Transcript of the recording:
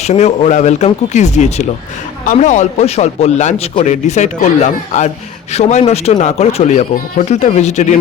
সঙ্গে ওরা welcome cookies দিয়েছিল। আমরা অল্প স্বল্প লাঞ্চ করে ডিসাইড করলাম আর সময় নষ্ট না করে চলে যাব। হোটেলটা ভেজিটেরিয়ান।